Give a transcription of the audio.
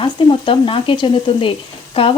ఆస్తి మొత్తం నాకే చెందుతుంది.